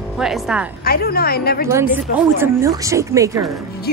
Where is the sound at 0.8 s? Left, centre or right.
Left.